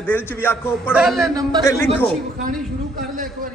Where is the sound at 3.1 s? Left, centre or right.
Right.